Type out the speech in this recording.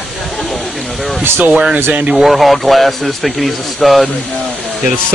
He's still wearing his Andy Warhol glasses, thinking he's a stud. Yeah, the